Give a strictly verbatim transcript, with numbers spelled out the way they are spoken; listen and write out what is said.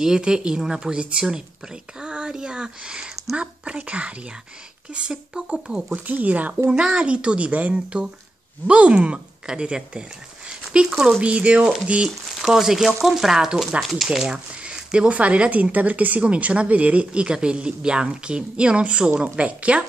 Siete in una posizione precaria, ma precaria, che se poco poco tira un alito di vento, boom, cadete a terra. Piccolo video di cose che ho comprato da Ikea. Devo fare la tinta perché si cominciano a vedere i capelli bianchi. Io non sono vecchia.